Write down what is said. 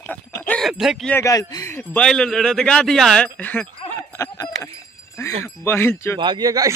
देखिए गाइस बैल रदगा दिया है। भागिए गाइस।